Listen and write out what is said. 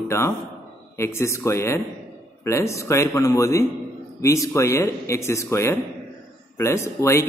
Of x square plus square பண்ணும்போது v square x square plus y.